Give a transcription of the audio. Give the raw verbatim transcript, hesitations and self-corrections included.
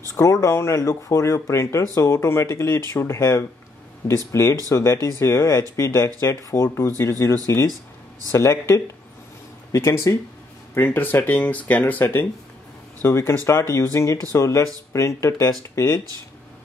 Scroll down and look for your printer. So automatically it should have displayed. So that is here, H P DeskJet four two zero zero series. Select it. We can see printer setting, scanner setting. So we can start using it. So let's print a test page.